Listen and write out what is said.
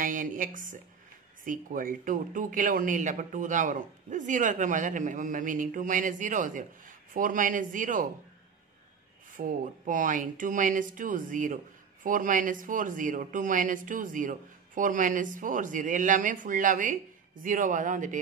9x equal to 2 கீழே ஒன்றும் இல்லை, அப்போ 2 தான் வரும். இது 0 இருக்கிற மாதிரி தான் meaning. 2 minus 0 0, 4 minus 0 4 point 2 minus 2 0, 4 minus 4 0, 2 minus 2 0, 4 minus 4 0. எல்லாமே ஃபுல்லாகவே ஜீரோவாக தான் வந்துட்டே.